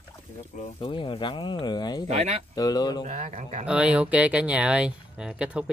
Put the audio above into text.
Túi rắn rồi ấy rồi. Tươi lưa luôn. Ơi ok cả nhà ơi, kết thúc.